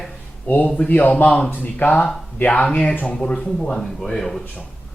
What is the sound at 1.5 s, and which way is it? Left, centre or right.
Speech, left.